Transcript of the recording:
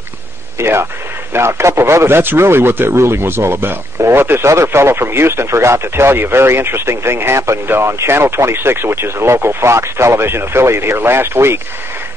Yeah. Now, a couple of other... That's really what that ruling was all about. Well, what this other fellow from Houston forgot to tell you, a very interesting thing happened on Channel 26, which is the local Fox television affiliate here last week.